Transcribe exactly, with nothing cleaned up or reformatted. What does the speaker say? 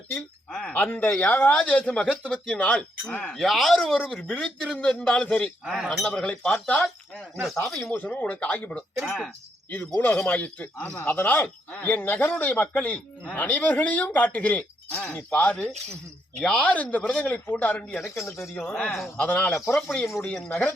அந்த ஏகாதேச மகத்துவத்தினால் யார் ஒருவர் விழித்திருந்திருந்தாலும் சரி, அன்னவர்களை பார்த்தால் இந்த சாப விமோசனம் உனக்கு ஆகிவிடும். இது பூலோகமாயிற்று. அதனால் என் நகருடைய மக்களில் அனைவர்களையும் காட்டுகிறேன், நீ பாரு. யார் இந்த விரதங்களை பூண்டார் என்று எனக்கு என்ன தெரியும்? அதனால புறப்படி என்னுடைய நகர.